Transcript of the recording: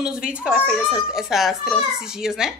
Nos vídeos que ela fez essas tranças esses dias, né?